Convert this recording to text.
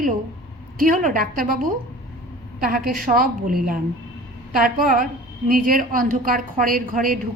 কি হলো ডাক্তারবাবু? তাহাকে সব বলিলাম। তারপর নিজের অন্ধকার খড়ের ঘরে।